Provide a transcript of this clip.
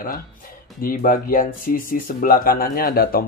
Di bagian sisi sebelah kanannya ada tombol.